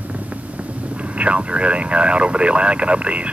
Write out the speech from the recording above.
Challenger heading out over the Atlantic and up the East.